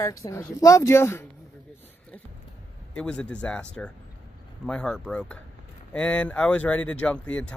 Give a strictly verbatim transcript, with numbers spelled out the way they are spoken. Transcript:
Loved ya. It was a disaster. My heart broke. And I was ready to junk the entire